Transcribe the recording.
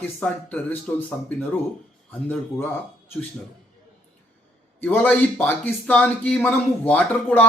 Pakistan terrorist వాళ్ళు చంపినారు, అందరు కూడా చూసినారు. ఇవాళ ఈ పాకిస్తాన్కి మనము వాటర్ కూడా.